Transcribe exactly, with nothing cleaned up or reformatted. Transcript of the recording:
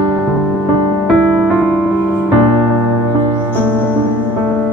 (no speech)